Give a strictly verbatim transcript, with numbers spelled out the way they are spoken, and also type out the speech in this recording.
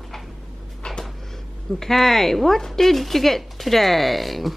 Okay, what did you get today?